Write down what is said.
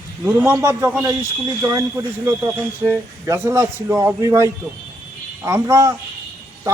নূর মোহাম্মদ যখন এই স্কুলে জয়েন করেছিল তখন সে ব্যাচেলার ছিল, অবিবাহিত। আমরা।